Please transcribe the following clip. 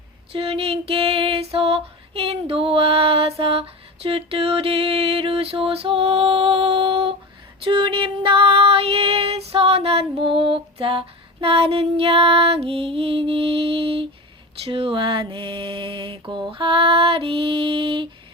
주님께서 인도하사 주 뜻 이루소서. 주님 나의 선한 목자, 나는 양이니 주 안에 거하리.